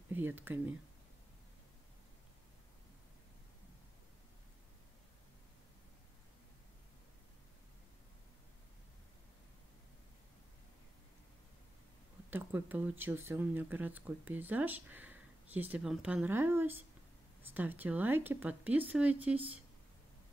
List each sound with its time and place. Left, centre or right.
0.1 s speech: centre
12.3 s speech: centre